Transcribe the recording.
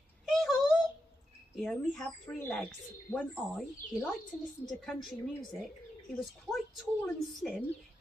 Hee-haw! He only had three legs, one eye. He liked to listen to country music. He was quite tall and slim.